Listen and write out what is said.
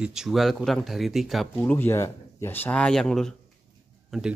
Dijual kurang dari 30 ya sayang, lur. Mending.